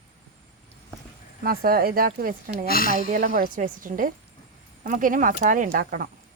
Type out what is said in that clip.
ഇതാക്കി വെച്ചിട്ടുണ്ട്. ഞാൻ മൈദയെല്ലാം കുഴച്ച് വെച്ചിട്ടുണ്ട്. നമുക്കിനി മസാല ഉണ്ടാക്കണം.